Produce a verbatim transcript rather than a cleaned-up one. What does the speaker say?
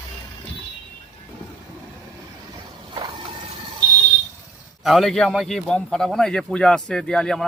তাহলে কি আমরা কি বম ফাটাবো না? এই যে পূজা আসছে, দিওয়ালি, আমরা।